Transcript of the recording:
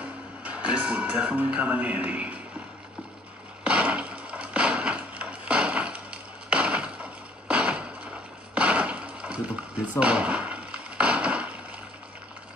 This will definitely come in handy. Tiếp tục tiến sâu vào.